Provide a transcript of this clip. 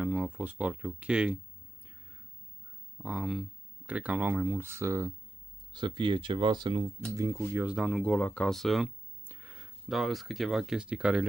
Nu a fost foarte ok. Cred că am luat mai mult să fie ceva, să nu vin cu ghiozdanul gol acasă. Dar sunt câteva chestii care le